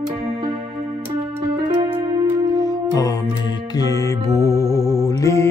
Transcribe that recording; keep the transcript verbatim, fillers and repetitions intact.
আমি কি বলি।